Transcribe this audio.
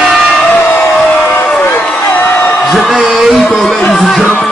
Jhené Aiko, ladies and gentlemen.